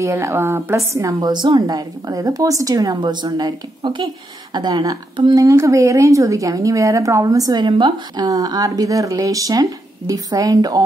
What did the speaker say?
Plus നമ്പേഴ്സും ഉണ്ടായിരിക്കും, അതായത് positive നമ്പേഴ്സും ഉണ്ടായിരിക്കും. ഓക്കെ, അതാണ്. അപ്പം നിങ്ങൾക്ക് വേറെയും ചോദിക്കാം. ഇനി വേറെ പ്രോബ്ലംസ് വരുമ്പോൾ R be the relation defined.